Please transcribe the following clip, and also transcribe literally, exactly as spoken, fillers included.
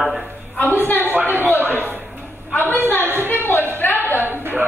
А ми знаємо, що ти можеш. А ми знаємо, що ти можеш, правда?